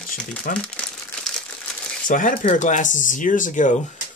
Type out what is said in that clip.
Should be fun. So I had a pair of glasses years ago.